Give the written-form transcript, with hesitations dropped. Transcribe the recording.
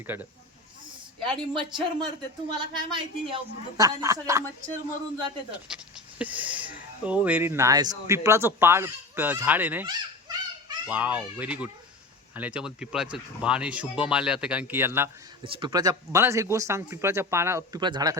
इकडं. आणि मच्छर मरते, तुम्हाला काय माहिती, या दुकानाने सगळे मच्छर मरून जाते तर. ओ, व्हेरी नाईस. पिपळाचं झाड आहे ना? Wow, very good. आणि याच्यामध्ये पिपळाचं पान हे शुभ मानले जाते, कारण की यांना पिपळाच्या, मला एक गोष्ट सांग, पिपळाच्या पाना, पिपळा झाडाखाली.